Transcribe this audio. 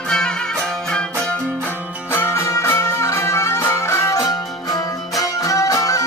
(no speech)